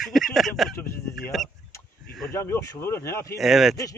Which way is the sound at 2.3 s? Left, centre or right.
Left.